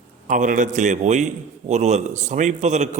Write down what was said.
அவரிடத்திலே போய் ஒருவர் சமைப்பதற்கு